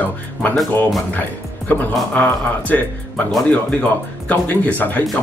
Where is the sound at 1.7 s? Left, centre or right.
Left.